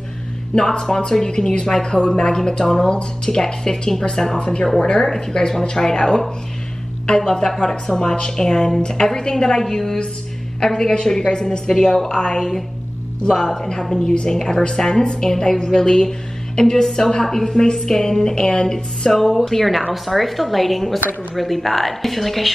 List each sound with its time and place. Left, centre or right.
0.6 s speech: centre
12.4 s a woman's voice: centre
19.3 s a woman's voice: centre